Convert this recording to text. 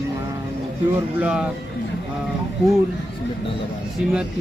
Pure block, pool, cement.